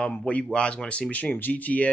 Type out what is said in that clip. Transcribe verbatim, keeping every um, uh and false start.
Um, what you guys wanna see me stream. G T A.